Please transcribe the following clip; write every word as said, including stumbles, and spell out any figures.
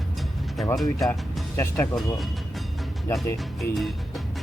এবারও এটা চেষ্টা করব যাতে এই।